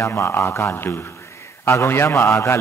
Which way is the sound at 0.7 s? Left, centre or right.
Left.